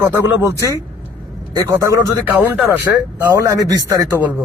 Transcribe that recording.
কথাগুলো বলছি, এই কথাগুলোর যদি কাউন্টার আসে তাহলে আমি বিস্তারিত বলবো।